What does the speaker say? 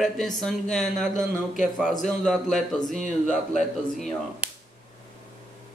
Pretensão de ganhar nada não, quer fazer uns atletazinhos, ó.